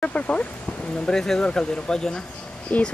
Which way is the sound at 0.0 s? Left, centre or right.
Left.